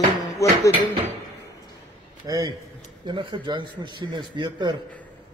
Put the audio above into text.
Om oor te doen. Hey, enige Jones masjien is beter.